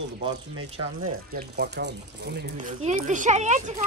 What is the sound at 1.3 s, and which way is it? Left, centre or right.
Speech, right.